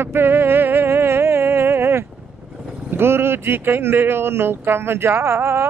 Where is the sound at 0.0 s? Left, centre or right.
Right.